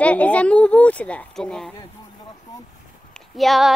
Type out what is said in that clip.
Is there more water left in there? Yeah, do you want to do the last one? Yeah.